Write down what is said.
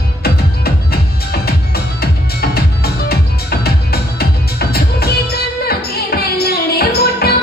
झुमके काना के।